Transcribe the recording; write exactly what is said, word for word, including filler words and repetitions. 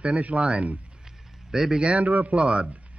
Finish line. They began to applaud.